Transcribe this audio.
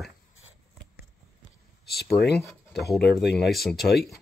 Spring to hold everything nice and tight.